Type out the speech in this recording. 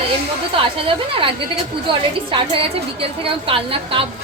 এর মধ্যে তো আসা যাবে না, আর আজকে থেকে পুজো অলরেডি স্টার্ট হয়ে গেছে, বিকেল থেকে কালনা কাপ।